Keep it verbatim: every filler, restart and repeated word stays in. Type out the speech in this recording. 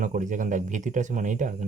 করিস। এখানে দেখ, ভি থিটা সমান এইটা। এখানে।